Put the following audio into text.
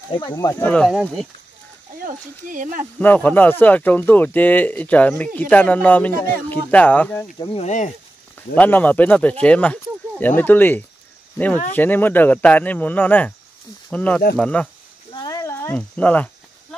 Nó khó nó sửa trong tủ chứ chả mình guitar nó mình guitar hả? Bán nó mà bên nó bị chế mà. Giờ mới tu li. Nên mà chế nên mất được cái ta nên muốn nó nè. Muốn nó mà nó. Ừ, nó là.